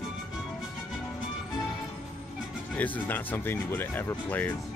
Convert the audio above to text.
This is not something you would have ever played.